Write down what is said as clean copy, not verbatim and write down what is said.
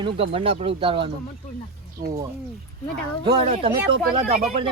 એનું ગમન આપણે ઉતારવાનું. ઓહો. જો હેડો, તમે તો પેલા ધાબા પર.